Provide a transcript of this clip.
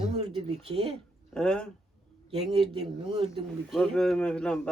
Müngürdü bir ki. He? Gengirdin, müngürdün bir ki. Göbeğime falan.